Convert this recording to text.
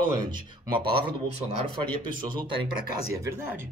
Land. Uma palavra do Bolsonaro faria pessoas voltarem para casa, e é verdade.